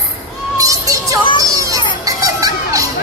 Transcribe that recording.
Biz de çok iyiyiz.